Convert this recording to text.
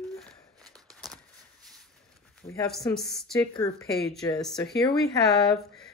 We have some sticker pages. So here we have